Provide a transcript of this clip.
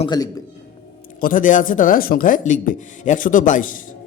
সংখ্যা লিখবে, কথা দেওয়া আছে তারা সংখ্যায় লিখবে। 122।